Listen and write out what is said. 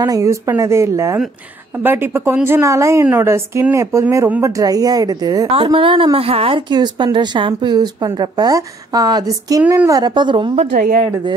நான் யூஸ் பண்ணதே இல்லை. பட் இப்போ கொஞ்ச நாளாக என்னோட ஸ்கின் எப்போதுமே ரொம்ப ட்ரை ஆகிடுது. நார்மலாக நம்ம ஹேருக்கு யூஸ் பண்ணுற ஷாம்பு யூஸ் பண்ணுறப்ப அது ஸ்கின்னு வரப்போ அது ரொம்ப ட்ரை ஆகிடுது.